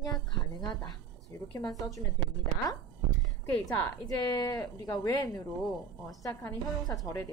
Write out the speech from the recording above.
생략 가능하다. 그래서 이렇게만 써주면 됩니다. 오케이, 자, 이제 우리가 when으로 시작하는 형용사 절에